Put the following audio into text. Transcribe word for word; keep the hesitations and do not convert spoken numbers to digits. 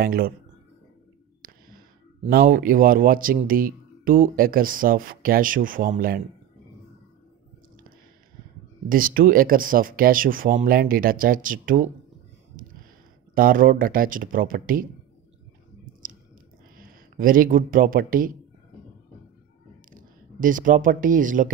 Bangalore. Now you are watching the two acres of cashew farmland. This two acres of cashew farmland is attached to tar road attached property. Very good property. This property is located.